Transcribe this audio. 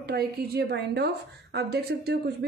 Try कीजिए bind of. आप देख सकते हो कुछ भी।